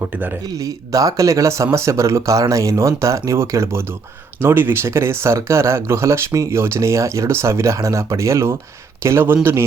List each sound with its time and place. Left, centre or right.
0.6 s speech: right